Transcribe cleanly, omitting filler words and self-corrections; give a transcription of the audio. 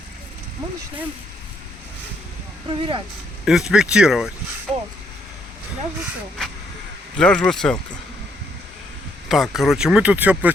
Мы начинаем проверять. Инспектировать. О, пляж Веселка. Пляж Веселка. Так, короче, мы тут все.